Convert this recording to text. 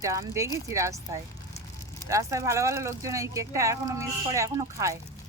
আমি দেখেছি রাস্তায় রাস্তায় ভালো ভালো লোকজন এই কেকটা এখনো মিস করে, এখনো খায়।